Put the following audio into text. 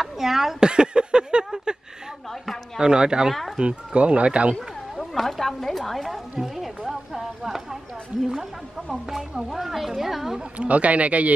Nhờ. Ông nội trồng. Ừ, của ông nội trồng. Ông nội trồng để lại đó. Nhiều lắm, có một dây mà quá. Ở cây này cây gì?